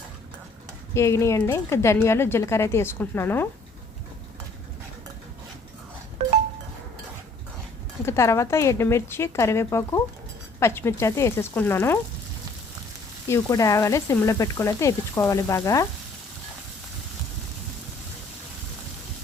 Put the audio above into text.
వేగినాయండి. ఇంకా ధనియాలు జీలకర్ర అయితే వేసుకుంటున్నాను. ఇంకా తర్వాత ఎండుమిర్చి, కరివేపాకు, పచ్చిమిర్చి అయితే వేసేసుకుంటున్నాను. ఇవి కూడా ఆగాలి, సిమ్లో పెట్టుకుని అయితే వేపించుకోవాలి బాగా.